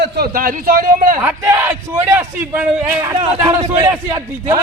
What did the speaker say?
તો ધાર્યું સાડ્યો હમણાં. હા તે છોડ્યા સી, પણ એ આટલો દાડો છોડ્યા સી, આ પીધેલો.